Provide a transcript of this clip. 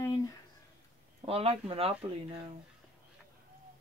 Well, I like Monopoly now.